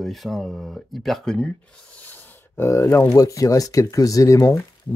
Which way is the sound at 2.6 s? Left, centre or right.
Left.